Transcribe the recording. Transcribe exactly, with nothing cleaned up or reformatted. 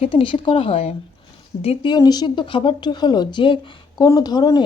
খেতে নিষেধ করা হয়। দ্বিতীয় নিষিদ্ধ খাবারটি হলো যে কোনো ধরনের।